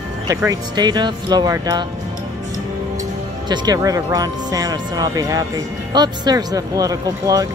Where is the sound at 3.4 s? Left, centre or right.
Centre.